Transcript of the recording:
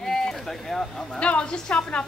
Take me out. I'm out. No, I was just chopping off.